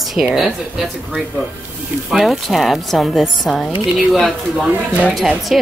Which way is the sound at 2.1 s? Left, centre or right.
Centre.